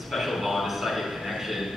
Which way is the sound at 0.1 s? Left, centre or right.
Centre.